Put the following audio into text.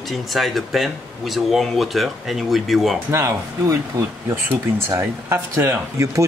Inside the pan with warm water and it will be warm. Now you will put your soup inside. After you put